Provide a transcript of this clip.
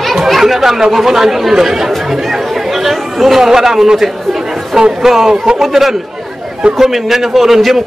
Ko neɗɗo anda ko fof ne andi ɗum ɗo. Ɗum noon waɗama noté. Ko uddiranmi ko commune ñande fof oɗon jiima.